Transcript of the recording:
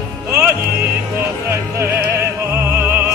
Ogni cosa.